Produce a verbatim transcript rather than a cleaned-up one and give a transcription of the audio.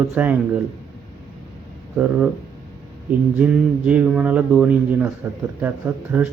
चा अँगल. तर इंजिन जे विमानाला दोन इंजिन असतात, तर त्याचा थ्रस्ट.